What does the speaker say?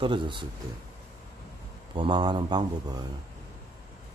떨어졌을 때 도망하는 방법을.